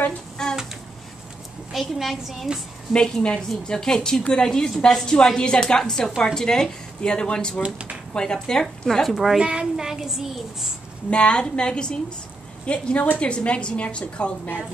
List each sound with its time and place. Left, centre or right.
0.4 s a sound: centre
1.7 s a woman's voice: centre
2.9 s a woman's voice: centre
7.6 s speech: right
8.1 s a woman's voice: centre
9.0 s a woman's voice: centre
9.4 s speech: centre
11.1 s a woman's voice: left